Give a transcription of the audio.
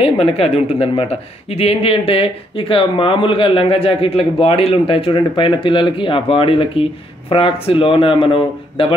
మనకి అది ఉంటుందన్నమాట. ఇది ఏంటి అంటే ఇక మామూలుగా లంగా జాకెట్లకి బాడీలు ఉంటాయి చూడండి పైన పిల్లలకి, ఆ బాడీలకి ఫ్రాక్స్ లోన మనం డబల్.